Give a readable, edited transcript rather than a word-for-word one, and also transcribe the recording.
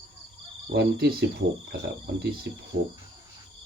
วันที่ 16นะครับวันที่ 16